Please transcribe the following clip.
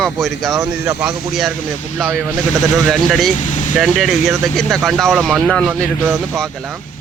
போயிருக்கு. அதாவது வந்து இதில் பார்க்கக்கூடிய இருக்கும். இது ஃபுல்லாகவே வந்து கிட்டத்தட்ட ஒரு 2 அடி 2 அடி உயரத்துக்கு இந்த கண்டாவளை மண்ணான் வந்து இருக்கிறத வந்து பார்க்கலாம்.